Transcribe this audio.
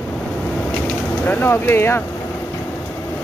Droeneuh gleh ya.